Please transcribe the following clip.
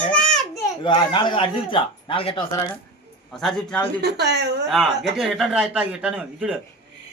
ఇగో నాలుగు అటు చూపించరా, నాలుగు ఎట్లా వస్తారా? ఒకసారి చూపించు, నాలుగు చూపించు. గట్టిగా ఎట్టండి రా, ఎట్టా ఎట్టను ఇటుడు.